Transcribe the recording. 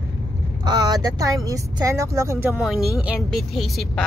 The time is 10 o'clock in the morning and bit hazy pa.